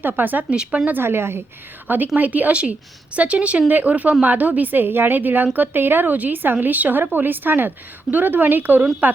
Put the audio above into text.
तपासात निष्पन्न झाले आहे. अधिक माहिती अशी, सचिन शिंदे उर्फ माधव भिसे याने दिनांक 13 रोजी सांगली शहर पोलीस ठाण्यात दूरध्वनी करून.